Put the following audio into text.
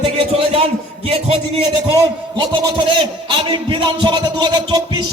গিয়ে চলে যান, গিয়ে খোঁজ নিয়ে দেখুন। গত বছরে আমি বিধানসভাতে 2024।